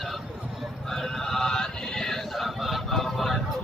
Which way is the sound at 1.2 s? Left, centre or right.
Centre.